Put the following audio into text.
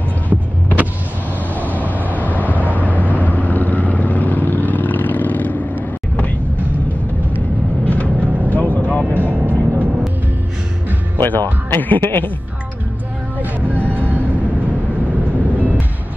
可以。那为什么它要变成红绿灯？为什么？